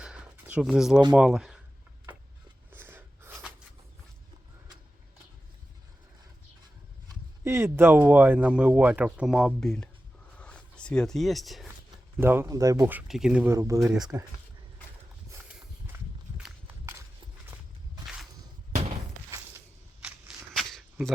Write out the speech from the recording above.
Щоб не зламали. І давай намивать автомобиль. Свет есть. Да, дай Бог, щоб тільки не вирубили резко.